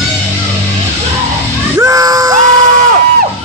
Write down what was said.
Yeah!